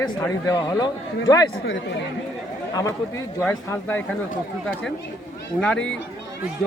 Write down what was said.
শাড়ি দেওয়া হলো। জয় আমার প্রতি জয় হাঁসদা এখানে উপস্থিত আছেন, ওনারই উদ্যোগ।